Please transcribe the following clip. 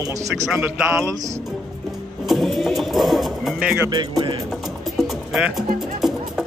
Almost $600. Mega big win. Yeah.